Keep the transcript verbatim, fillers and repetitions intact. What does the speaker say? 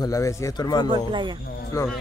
La vez, si es tu hermano. Fútbol playa. No.